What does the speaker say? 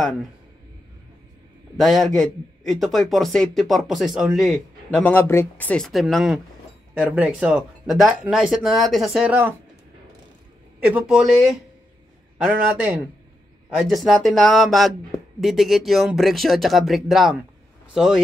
Dial gate. Ito po ay for safety purposes only ng mga brake system ng air brake. So, naiset na natin sa 0. Ipupuli, ano natin? Adjust natin na magdidikit yung brake shoe at saka brake drum. So,